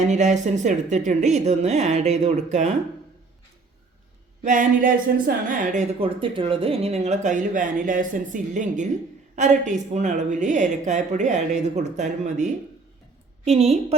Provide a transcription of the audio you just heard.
Vanilla essence എടുത്തിട്ടുണ്ട്. ഇതൊന്ന് add ചെയ്ത് കൊടുക്കാം. വാനില എസൻസ് ആണ് ആഡ് ചെയ്ത് കൊടുത്തിട്ടുള്ളത്. ഇനി നിങ്ങളെ കയ്യിൽ വാനില എസൻസ് ഇല്ലെങ്കിൽ 1/2 ടീസ്പൂൺ അളവിൽ ഏലക്കായപ്പൊടി ആഡ് ചെയ്ത് കൊടുത്താലും മതി. ഇനി